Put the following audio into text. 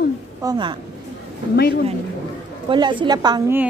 Oo nga. Mayroon dito. Wala sila pangit.